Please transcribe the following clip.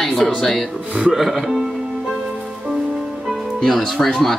Ain't gonna say it. He on his French Montana.